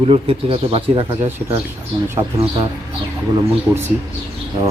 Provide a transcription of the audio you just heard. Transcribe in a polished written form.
এগুলোর ক্ষেত্রে যাতে বাঁচিয়ে রাখা যায় সেটার মানে সাবধানতা অবলম্বন করছি।